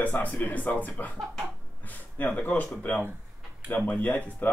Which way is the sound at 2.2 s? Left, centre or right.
Left.